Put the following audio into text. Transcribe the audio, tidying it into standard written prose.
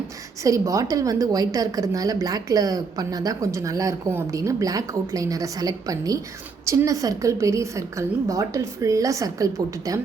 சரி, பாட்டில் வந்து ஒயிட்டாக இருக்கிறதுனால பிளாக்கில் பண்ணால் தான் கொஞ்சம் நல்லாயிருக்கும் அப்படின்னு பிளாக் அவுட்லைனரை செலக்ட் பண்ணி சின்ன சர்க்கிள் பெரிய சர்க்கிள்னு பாட்டில் ஃபுல்லாக சர்க்கிள் போட்டுட்டேன்.